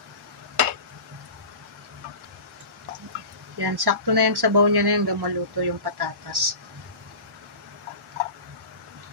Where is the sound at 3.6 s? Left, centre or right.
Right.